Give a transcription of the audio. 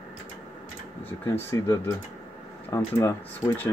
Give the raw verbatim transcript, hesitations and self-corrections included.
As you can see that the antenna switching.